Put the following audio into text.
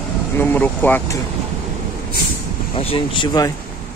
Número 4. A gente vai.